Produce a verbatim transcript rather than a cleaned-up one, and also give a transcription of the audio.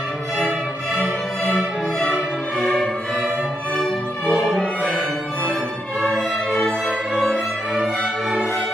(no speech)